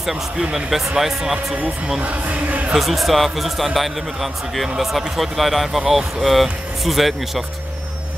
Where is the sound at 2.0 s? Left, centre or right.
Right.